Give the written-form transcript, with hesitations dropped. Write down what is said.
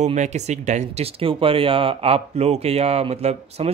मैं किसी एक डेंटिस्ट के ऊपर या आप लोगों के या मतलब समझ।